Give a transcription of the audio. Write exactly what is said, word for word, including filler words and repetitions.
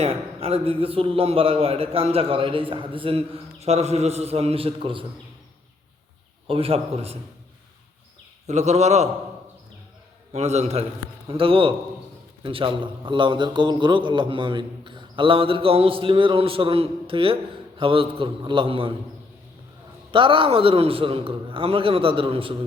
আরেকদিকে চুল লম্বা রাখবা, এটা কাঞ্জা করা, এটা হাদিসের সরাসরি রসুল সাল্লাম নিষেধ করেছেন, অভিশাপ করেছেন। এগুলো করবারও মনে যেন থাকে, মনে থাকবো ইনশাআল্লাহ। আল্লাহ আমাদের কবুল করুক, আল্লাহুম্মা আমিন। আল্লাহ আমাদেরকে অমুসলিমের অনুসরণ থেকে হেফাজত করুন, আল্লাহুম্মা আমিন। তারা আমাদের অনুসরণ করবে, আমরা কেন তাদের অনুসরণ?